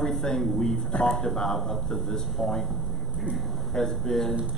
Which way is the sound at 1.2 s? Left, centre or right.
Centre.